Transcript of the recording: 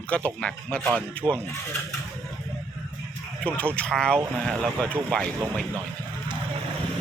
ก็ตกหนักเมื่อตอนช่วง เช้าๆนะฮะแล้วก็ช่วงบ่ายลงมาอีกหน่อย